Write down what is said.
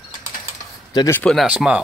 They're just putting out smoke.